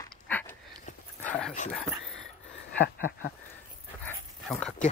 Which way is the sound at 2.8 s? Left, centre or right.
Left.